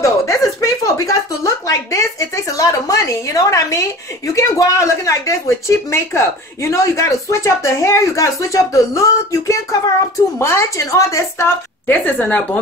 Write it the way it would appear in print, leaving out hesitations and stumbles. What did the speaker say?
Though. This is painful because to look like this, it takes a lot of money. You know what I mean? You can't go out looking like this with cheap makeup. You know, you got to switch up the hair. You got to switch up the look. You can't cover up too much and all this stuff. This is an